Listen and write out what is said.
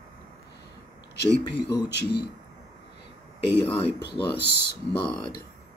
JPOG AI Plus mod.